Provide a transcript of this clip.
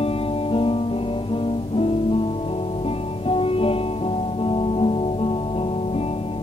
(no speech)